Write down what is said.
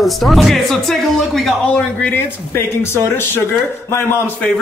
Start. Okay, so take a look. We got all our ingredients: baking soda, sugar, my mom's favorite.